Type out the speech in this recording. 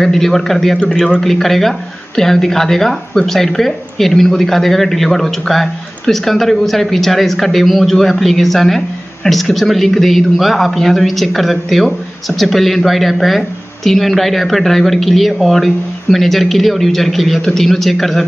Deliver कर दिया तो डिलीवर क्लिक करेगा तो यहाँ दिखा देगा वेबसाइट पे, एडमिन को दिखा देगा कि डिलीवर हो चुका है। तो इसके अंदर भी बहुत सारे फीचर है। इसका डेमो जो एप्लीकेशन है डिस्क्रिप्शन में लिंक दे ही दूंगा, आप यहाँ से भी चेक कर सकते हो। सबसे पहले एंड्रॉयड ऐप है, तीनों एंड्रॉयड ऐप है, ड्राइवर के लिए और मैनेजर के लिए और यूजर के लिए, तो तीनों चेक कर सकते।